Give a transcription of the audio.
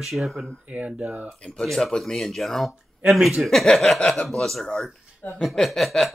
And puts up with me in general. And me too. Bless her heart.